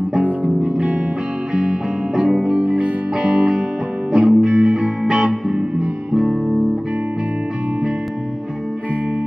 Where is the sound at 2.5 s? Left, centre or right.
Right.